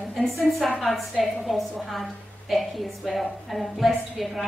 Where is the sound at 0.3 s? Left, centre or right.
Centre.